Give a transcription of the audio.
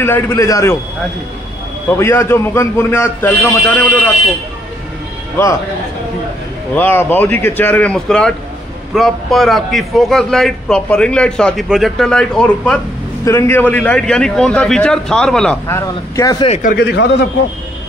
Light भी ले जा रहे हो? हाँ जी। तो भैया जो मुकुंदपुर में आज तहलका मचाने वाले हो रात को, वाह वाह, बाबूजी के चेहरे में मुस्कुराहट। प्रॉपर आपकी focus light, proper ring light, साथ ही प्रोजेक्टर लाइट और ऊपर तिरंगे वाली लाइट, यानी कौन सा फीचर? थार वाला। थार वाला। कैसे करके दिखा दो सबको।